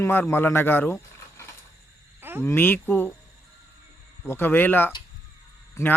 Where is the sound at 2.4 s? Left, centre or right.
Left.